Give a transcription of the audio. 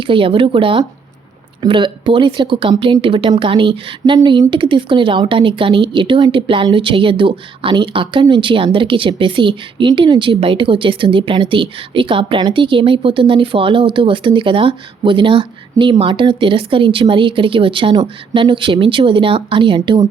ఇక ఎవరు కూడా పోలీసులకు కంప్లైంట్ ఇవ్వటం కానీ నన్ను ఇంటికి తీసుకుని రావటానికి కానీ ఎటువంటి ప్లాన్లు చెయ్యొద్దు అని అక్కడి నుంచి అందరికీ చెప్పేసి ఇంటి నుంచి బయటకు వచ్చేస్తుంది ప్రణతి. ఇక ప్రణతికి ఏమైపోతుందని ఫాలో అవుతూ వస్తుంది కదా. వదినా, నీ మాటను తిరస్కరించి మరీ ఇక్కడికి వచ్చాను, నన్ను క్షమించు వదినా అని అంటూ.